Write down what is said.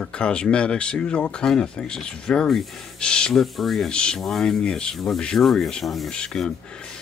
Cosmetics. They use all kind of things. It's very slippery and slimy. It's luxurious on your skin.